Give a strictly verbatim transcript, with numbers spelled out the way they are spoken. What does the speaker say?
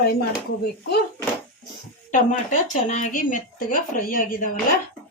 Fry ಮಾಡ್ಕೋಬೇಕು. Tomato ಚೆನ್ನಾಗಿ ಮೆತ್ತಗೆ ಫ್ರೈ ಆಗಿದಾವಲ್ಲ.